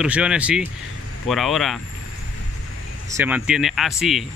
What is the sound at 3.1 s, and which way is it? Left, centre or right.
Speech, centre.